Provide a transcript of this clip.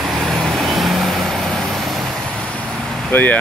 But yeah,